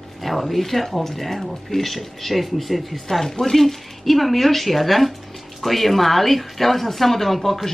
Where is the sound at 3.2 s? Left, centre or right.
Centre.